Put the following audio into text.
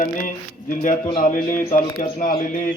यांनी जिल्ह्यातून आलेले, तालुक्यातून आलेले.